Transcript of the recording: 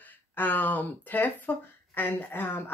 Theft. And